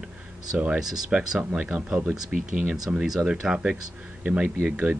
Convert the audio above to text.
So I suspect something like on public speaking and some of these other topics, it might be a good